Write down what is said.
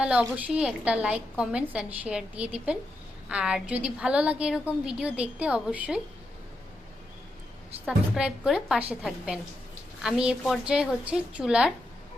তাহলে অবশ্যই একটা like, comments and share দিয়ে দিবেন। আর যদি ভালো লাগে এরকম ভিডিও দেখতে, অবশ্যই সাবস্ক্রাইব করে পাশে থাকবেন। আমি এ পর্যায়ে হচ্ছে চুলার